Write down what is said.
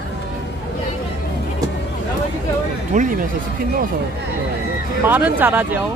돌리면서 스핀 넣어서. 말은 잘하죠.